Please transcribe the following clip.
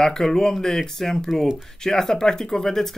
Dacă luăm de exemplu, și asta practic o vedeți.